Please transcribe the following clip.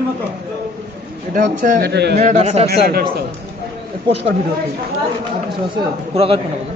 এটা হচ্ছে metatarsal. Post কর ভিডিওটি। আর কিছু আছে? পুরো কাটবো না।